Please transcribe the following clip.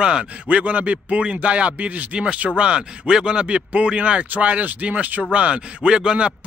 Run. We're going to be putting diabetes demons to run. We're going to be putting arthritis demons to run. We're going to